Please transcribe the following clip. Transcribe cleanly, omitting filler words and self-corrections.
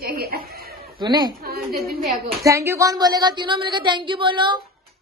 तूने? Thank you कौन बोलेगा? तीनों मिलकर thank you बोलो।